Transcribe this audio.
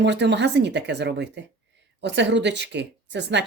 Можете в магазині таке зробити. Оце грудочки. Це значить.